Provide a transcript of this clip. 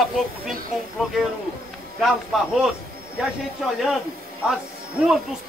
Há pouco vindo com o blogueiro Carlos Barroso e a gente olhando as ruas dos